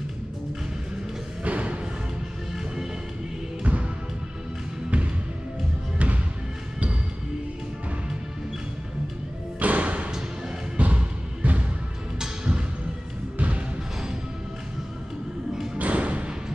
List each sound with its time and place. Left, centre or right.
1.4 s music: right
2.5 s music: centre
3.6 s music: right
4.9 s music: right
9.6 s music: right
13.4 s music: right
15.5 s thump: centre
15.8 s music: right